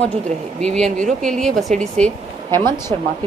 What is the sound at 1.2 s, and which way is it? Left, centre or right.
A woman's voice, centre.